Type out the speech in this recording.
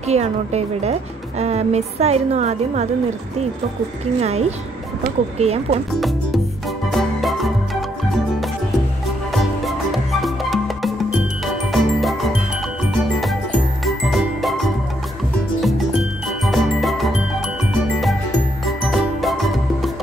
ചെയ്യാണ് കേട്ടോ ഇവിടെ. മെസ്സായിരുന്നു ആദ്യം, അത് നിർത്തി ഇപ്പോൾ കുക്കിംഗ് ആയി. അപ്പോൾ കുക്ക് ചെയ്യാൻ പോകും.